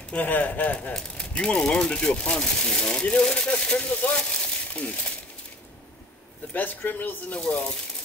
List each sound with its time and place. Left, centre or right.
0.1 s speech: left
0.9 s speech: centre
6.5 s speech: left